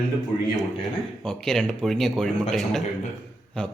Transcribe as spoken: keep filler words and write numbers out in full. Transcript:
രണ്ട് പുഴുങ്ങിയ മുട്ടയാണ്. ഓക്കെ, രണ്ട് പുഴുങ്ങിയ കോഴിമുട്ടയുണ്ട്. പച്ചമുട്ടയുണ്ട്.